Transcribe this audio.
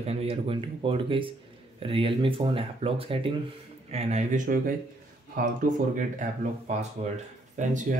And we are going to about guys Realme phone AppLock setting, and I will show you guys how to forget AppLock password. Friends, you